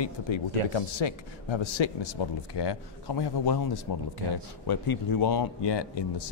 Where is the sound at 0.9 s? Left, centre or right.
Left.